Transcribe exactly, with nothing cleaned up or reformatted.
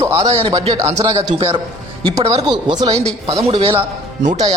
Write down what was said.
ఆదాయాన్ని బడ్జెట్ అంచనాగా చూపారు. ఇప్పటి వరకు వసూలైంది పదమూడు వేల నూట.